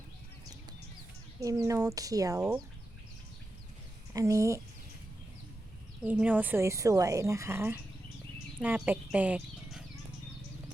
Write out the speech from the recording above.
ยิมโนเขียว อันนี้ ยิมโนสวยๆนะคะ หน้าแปลกๆ